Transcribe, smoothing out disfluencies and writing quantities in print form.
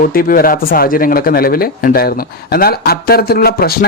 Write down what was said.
OTP വരാത്ത സാഹചര്യങ്ങളൊക്കെ നിലവിൽ ഉണ്ടായിരുന്നു. എന്നാൽ അത്തരത്തിലുള്ള പ്രശ്നങ്ങൾ